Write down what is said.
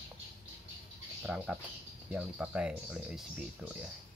perangkat yang dipakai oleh USB itu ya.